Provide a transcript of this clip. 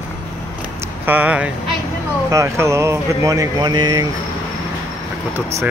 Hi. Hi, hello. Hi, hello. Good morning, morning. Так, вот тут.